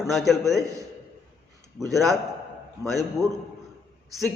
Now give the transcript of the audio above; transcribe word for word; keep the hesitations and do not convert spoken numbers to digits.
Arunachal Pradesh, Gujarat, Manipur, Sikkim.